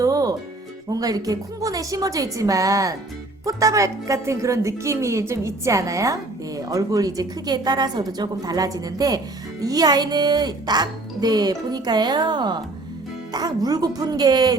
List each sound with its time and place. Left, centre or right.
0.0 s music: right
0.9 s a woman's voice: right
13.3 s speech: right